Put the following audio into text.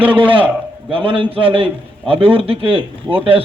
అందరూ కూడా గమనించాలి. అభివృద్ధికి ఓటేస్తారు.